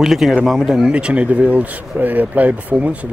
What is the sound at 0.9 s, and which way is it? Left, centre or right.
Speech, right.